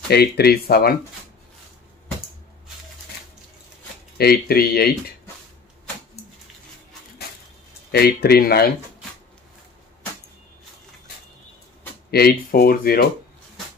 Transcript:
837, 838, 839, 840.